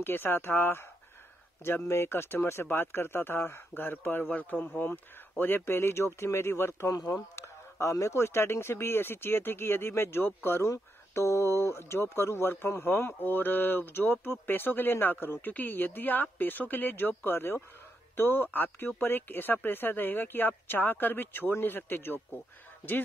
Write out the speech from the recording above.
कैसा था जब मैं कस्टमर से बात करता था घर पर work from home, और ये पहली जॉब थी मेरी work from home. मेरे को स्टार्टिंग से भी ऐसी चाहिए थी कि यदि मैं जॉब करूं तो जॉब करूं work from home, और जॉब पैसों के लिए ना करूं, क्योंकि यदि आप पैसों के लिए जॉब कर रहे हो तो आपके ऊपर एक ऐसा प्रेशर रहेगा कि आप चाह कर भी छोड़ नहीं सकते जॉब को। जिस